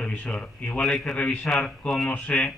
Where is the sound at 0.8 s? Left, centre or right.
Centre.